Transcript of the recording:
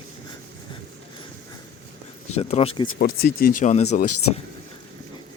Ще трошки від Спортсіті нічого не залишиться.